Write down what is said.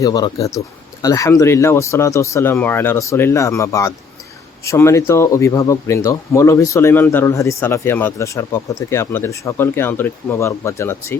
বারাকাতুহু। আলহামদুলিল্লাহ ওয়াসসালাতু ওয়াসসালামু আলা রাসূলিল্লাহ, আম্মা বাদ। সম্মানিত অভিভাবকবৃন্দ, মৌলভী সুলাইমান দারুল হাদিস সালাফিয়া মাদ্রাসার পক্ষ থেকে আপনাদের সকলকে আন্তরিক মোবারকবাদ জানাচ্ছি।